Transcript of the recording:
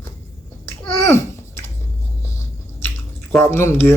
กรอบนุ่มดี